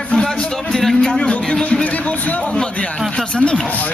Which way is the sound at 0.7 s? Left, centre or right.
Centre.